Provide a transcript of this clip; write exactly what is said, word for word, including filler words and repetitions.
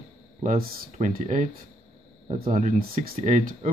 plus twenty-eight, that's a hundred sixty-eight.